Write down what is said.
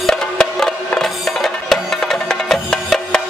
(no speech)